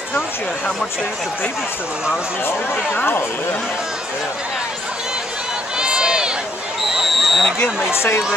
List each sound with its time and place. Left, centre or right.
2.4 s speech: left
5.8 s run: centre
6.9 s a sound: centre
7.9 s speech: left